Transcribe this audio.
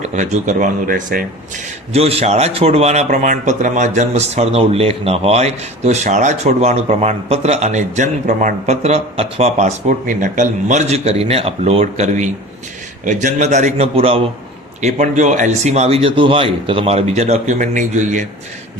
રજૂ કરવાનું રહેશે. જો શાળા છોડવાના પ્રમાણપત્રમાં જન્મ સ્થળનો ઉલ્લેખ ન હોય તો શાળા છોડવાનું પ્રમાણપત્ર અને જન્મ પ્રમાણપત્ર અથવા પાસપોર્ટની નકલ મર્જ કરીને અપલોડ કરવી. હવે જન્મ તારીખનો પુરાવો, એ પણ જો એલસીમાં આવી જતું હોય તો તમારે બીજા ડોક્યુમેન્ટ નહીં જોઈએ.